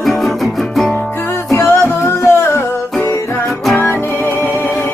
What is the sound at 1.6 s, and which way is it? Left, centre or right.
Music, left.